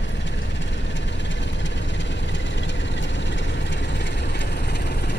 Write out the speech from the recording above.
(no speech)